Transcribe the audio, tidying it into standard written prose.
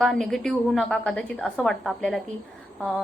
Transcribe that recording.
Negative होऊ नका. कदाचित असं वाटतं आपल्याला की